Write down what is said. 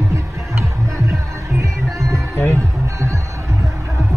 Okay.